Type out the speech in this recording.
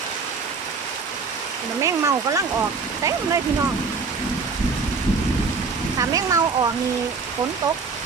แมงเม่ากำลังออกเต็มเลยพี่น้อง ถ้าแมงเม่าออกนี่ฝนตก